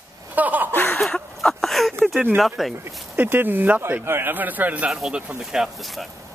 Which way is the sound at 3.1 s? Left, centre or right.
Right.